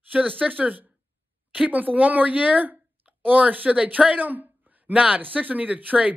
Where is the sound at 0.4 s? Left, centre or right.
Right.